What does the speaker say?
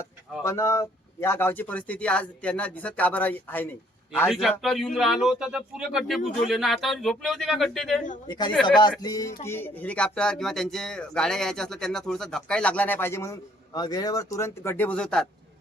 पण या गावची परिस्थिती आज त्यांना दिसत का बरं आहे नाही आज? हेलिकॉप्टर येऊन राहिलो होतं तर पुरे गड्डे बुजवले ना. आता झोपले होते का गड्डे ते? एखादी सभा असली की हेलिकॉप्टर किंवा त्यांचे गाड्या यायच्या असल्या, त्यांना थोडासा धक्काही लागला नाही पाहिजे म्हणून वेळेवर तुरंत गड्डे बुजवतात.